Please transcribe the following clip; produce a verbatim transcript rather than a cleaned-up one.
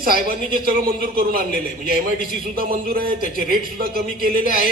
साहेबांनी जे सगळं मंजूर करून आणलेलं आहे, म्हणजे एमआयडीसी सुद्धा मंजूर आहे, त्याचे रेट सुद्धा कमी केलेले आहे.